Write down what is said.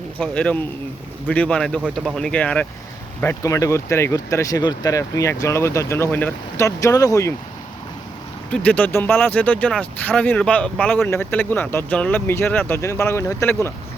এরম ভিডিও বানাই দে হয়তো বা হনিকে আঁরে ব্যাড কমেন্ট গরিত্তারে, এই গরিত্তারে, সে গরিত্তারে, তুঁই একজনরে বলি 10 জনরে হই ন, 10 জনরে হইয়ুম। তুই যে 10 জন ভালা আছে, 10 জন হারাফ ইনরে ভালা গরি ন ফাইত্তা লাইগ্গো না, 10 জনর লই মিশে 10 জনে ভালা গরি ন ফাইত্তা লাইগ্গো না।